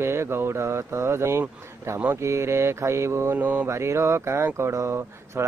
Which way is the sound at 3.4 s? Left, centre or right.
Right.